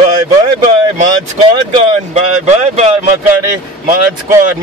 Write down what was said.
Bye, bye, bye. Mod Squad gone. Bye, bye, bye, Makani. Mod Squad.